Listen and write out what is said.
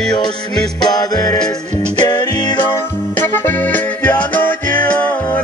Dios, mis padres queridos, ya no lloren.